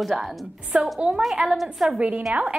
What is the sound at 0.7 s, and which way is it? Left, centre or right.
A woman's voice, centre.